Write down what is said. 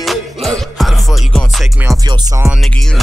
How the fuck you gonna take me off your song, nigga? You